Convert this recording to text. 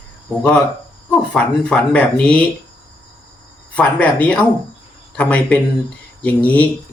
ผมก็ฝันแบบนี้ ฝันแบบนี้เอ้าทำไมเป็นอย่างนี้